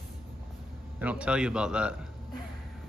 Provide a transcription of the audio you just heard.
They don't tell you about that.